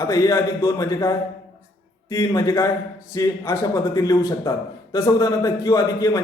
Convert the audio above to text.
आता ए अधिक 2 म्हणजे काय, 3 म्हणजे काय, सी, अशा पद्धतीने लिहू शकतात. तसं उदाहरणार्थ क्यू अधिक ए.